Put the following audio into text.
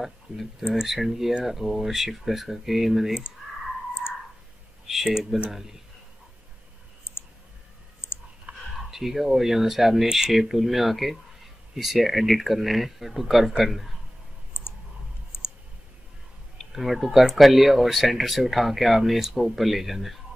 अंदर की तरफ एक्सटेंड किया और शिफ्ट प्रेस करके ये मैंने शेप बना ली, ठीक है। और यहाँ से आपने शेप टूल में आके इसे एडिट करना है, टू कर्व करना है। Convert to curve कर लिया और सेंटर से उठा के आपने इसको ऊपर ले जाना है।